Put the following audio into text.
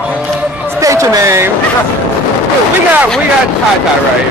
State your name. We got Ty Ty right here.